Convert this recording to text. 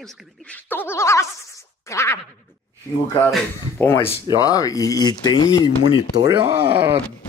Estou lascado. Xinga o cara aí. Pô, mas ó, e tem monitor, é uma.